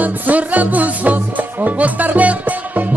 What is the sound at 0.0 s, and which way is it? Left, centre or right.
Music, right.